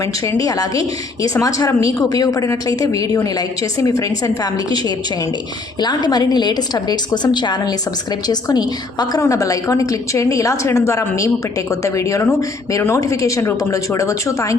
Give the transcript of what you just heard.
Comment చేయండి. అలాగే ఈ సమాచారం మీకు ఉపయోగపడినట్లయితే వీడియోని లైక్ చేసి మీ ఫ్రెండ్స్ అండ్ ఫ్యామిలీకి షేర్ చేయండి. ఇలాంటి మరిన్ని లేటెస్ట్ అప్డేట్స్ కోసం ఛానల్ని సబ్స్క్రైబ్ చేసుకుని పక్కన ఉన్న బెల్ ఐకాన్ని క్లిక్ చేయండి. ఇలా చేయడం ద్వారా మేము పెట్టే కొత్త వీడియోలను మీరు నోటిఫికేషన్ రూపంలో చూడవచ్చు. Thank.